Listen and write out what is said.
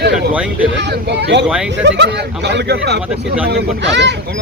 একটা ড্রয়িং দেবেন, সেই ড্রয়িংটা দেখে আমাদেরকে জাজমেন্ট করতে হবে।